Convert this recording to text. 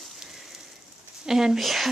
And